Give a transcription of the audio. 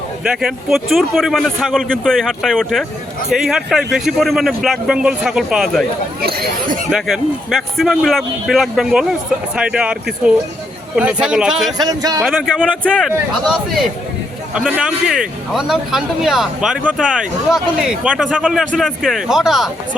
দেখেন প্রচুর পরিমাণে ছাগল কিন্তু এই হাটটায় ওঠে। এই হাটটায় বেশি পরিমাণে ব্ল্যাক বেঙ্গল ছাগল পাওয়া যায়। দেখেন maximum black Bengal, সাইডে আর কিছু অন্য ছাগল আছে। ভাইজান কেমন আছেন? ভালো আছি। আপনার নাম কি? আমার নাম খান্টু মিয়া। বাড়ি কোথায়? রুয়াকুলি। কয়টা ছাগল নিয়ে আসলেন আজকে? ছটা।